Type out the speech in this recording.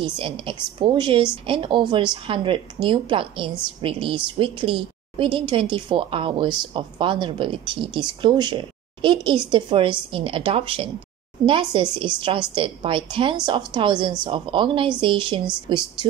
And exposures and over 100 new plugins released weekly within 24 hours of vulnerability disclosure. It is the first in adoption. Nessus is trusted by tens of thousands of organizations with